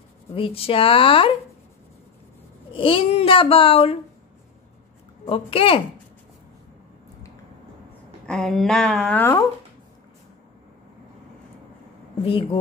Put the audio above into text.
which are in the bowl. Okay. And now we go.